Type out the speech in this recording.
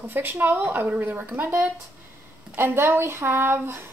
Fiction novel. I would really recommend it. And then we have